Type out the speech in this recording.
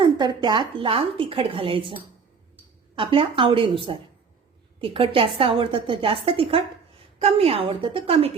नंतर त्यात लाल तिखट घालायचं आपल्या आवडीनुसार. तिखट जास्त आवडतं तर जास्त तिखट, कमी आवडतं तर कमी.